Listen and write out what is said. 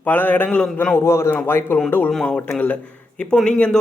பல இடங்கள் வந்து உருவாகிறதுக்கான வாய்ப்புகள் உண்டு உள் மாவட்டங்களில். இப்போ நீங்கள் எந்த